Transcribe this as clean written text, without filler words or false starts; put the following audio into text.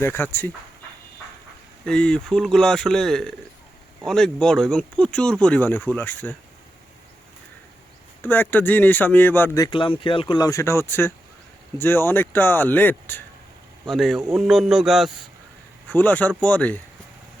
দেখাচ্ছি। এই ফুলগুলো আসলে অনেক বড় এবং প্রচুর পরিমাণে ফুল আসছে। তবে একটা জিনিস আমি এবার দেখলাম, খেয়াল করলাম, সেটা হচ্ছে যে অনেকটা লেট, মানে অন্য অন্য গাছ ফুল আসার পরে।